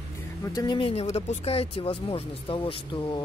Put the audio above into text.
Но тем не менее, вы допускаете возможность того, что